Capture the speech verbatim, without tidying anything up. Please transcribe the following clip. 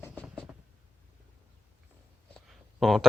No,